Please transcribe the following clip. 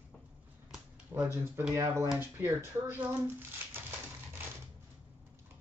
Legends for the Avalanche, Pierre Turgeon.